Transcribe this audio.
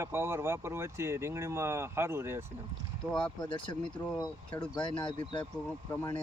Power વાપરવાથી રીંગણીમાં સારું રહેશે. તો આપ દર્શક મિત્રો, ખેડૂત ભાઈના અભિપ્રાય પ્રમાણે.